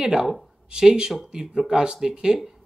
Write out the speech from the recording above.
সেই শক্তির প্রকাশ দেখে।